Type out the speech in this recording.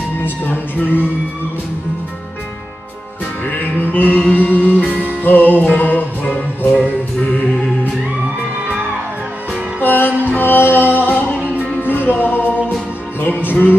Come true in blue Hawaii, and mine could all come true.